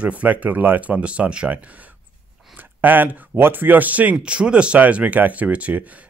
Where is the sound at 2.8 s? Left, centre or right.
Right.